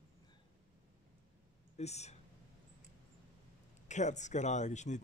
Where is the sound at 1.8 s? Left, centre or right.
Left.